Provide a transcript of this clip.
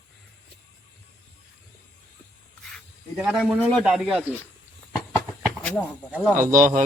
এই জায়গাটায় মনে হলো দাঁড়িয়ে আছে। আল্লাহ।